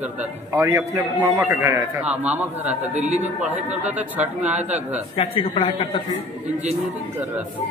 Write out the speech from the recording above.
करता था। और ये अपने मामा का घर आया था? हाँ, मामा घर आया था, दिल्ली में पढ़ाई करता था, छठ में आया था घर। क्या चीज की पढ़ाई करता था? इंजीनियरिंग कर रहा था।